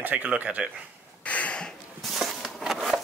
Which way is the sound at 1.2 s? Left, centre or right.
Left.